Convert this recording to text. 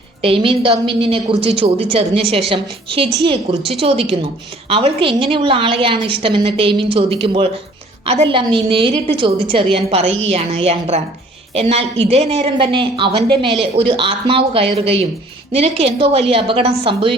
ടൈമിൻ ഡോങ്മിന്നിനെ കുറിച്ച് ചോദിച്ചറിഞ്ഞ ശേഷം ഹെജിയെക്കുറിച്ച് ചോദിക്കുന്നു. അവൾക്ക് എങ്ങനെയുള്ള ആളെയാണ് ഇഷ്ടമെന്ന് ടൈമിൻ ചോദിക്കുമ്പോൾ അതെല്ലാം നീ നേരിട്ട് ചോദിച്ചറിയാൻ പറയുകയാണ് യാങ്റാൻ. എന്നാൽ ഇതേ നേരം തന്നെ അവന്റെ മേലെ ഒരു ആത്മാവ് കയറുകയും നിനക്ക് എന്തോ വലിയ അപകടം.